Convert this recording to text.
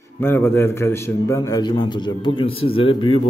Merhaba değerli kardeşlerim, ben Ercüment Hoca. Bugün sizlere büyü